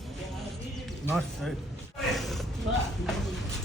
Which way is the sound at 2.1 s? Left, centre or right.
Centre.